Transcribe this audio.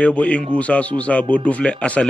Bo i nguusa suusa bo dufle asale.